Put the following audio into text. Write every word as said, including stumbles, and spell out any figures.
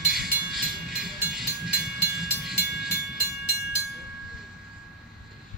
(no speech)